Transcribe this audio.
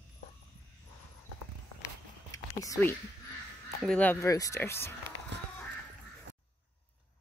He's sweet. We love roosters.